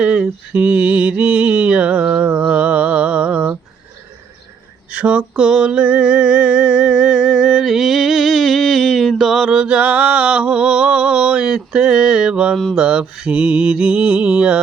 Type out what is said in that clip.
ফিরিয়া, সকলেরই দরজা হইতে বান্দা ফিরিয়া।